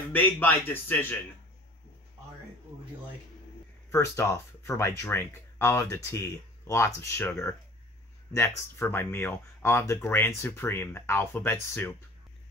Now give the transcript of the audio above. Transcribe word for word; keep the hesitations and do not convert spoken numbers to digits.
Made my decision. All right, what would you like? First off, for my drink, I'll have the tea. Lots of sugar. Next, for my meal, I'll have the Grand Supreme Alphabet Soup.